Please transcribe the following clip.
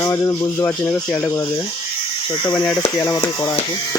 আমার জন্য বুঝতে পারছি না শিয়ালটা কোথা দেবে। ছোট্ট বানিয়ে একটা শিয়ালের মতন করা আছে।